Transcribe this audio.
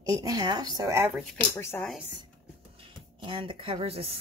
8.5, so average paper size. And the cover's a